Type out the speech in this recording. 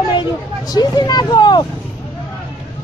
میلیون. چیزی نگفت.